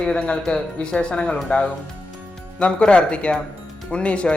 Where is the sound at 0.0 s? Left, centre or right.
Left.